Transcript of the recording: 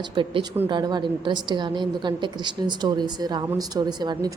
పెట్టించుకుంటాడు వాడు ఇంట్రెస్ట్గానే. ఎందుకంటే కృష్ణుని స్టోరీస్, రాముని స్టోరీస్ ఇవన్నీ.